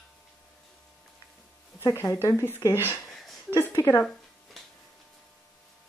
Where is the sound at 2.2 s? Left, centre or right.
Left.